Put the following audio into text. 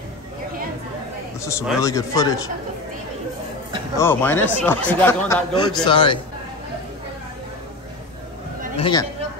This is some really good footage. Oh, minus? Oh, Sorry. Hang on.